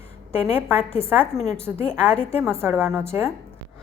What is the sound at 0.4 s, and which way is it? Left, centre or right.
Speech, left.